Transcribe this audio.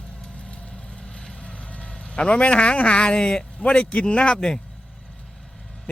อันว่าแม่นหางหานี่ว่าได้กินนะครับนี่